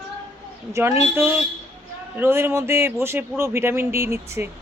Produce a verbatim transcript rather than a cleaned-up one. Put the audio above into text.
Johnny তো রোদের মধ্যে বসে পুরো ভিটামিন ডি নিচ্ছে।